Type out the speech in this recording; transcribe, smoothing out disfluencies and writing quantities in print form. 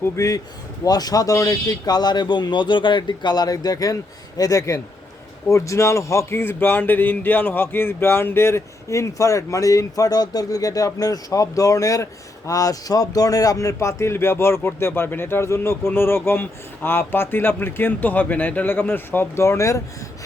খুবই অসাধারণ একটি কালার এবং নজরকাড়া একটি কালার। দেখেন, এ দেখেন অরিজিনাল হকিন্স ব্র্যান্ডের, ইন্ডিয়ান হকিন্স ব্র্যান্ডের ইনফ্রারেড, মানে ইনফ্রারেড অর্থ এটা আপনার সব ধরনের আপনার পাতিল ব্যবহার করতে পারবেন। এটার জন্য কোনো রকম পাতিল আপনার কিনতে হবে না। এটা লাগে আপনার সব ধরনের।